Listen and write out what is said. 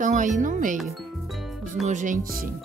Estão aí no meio, os nojentinhos.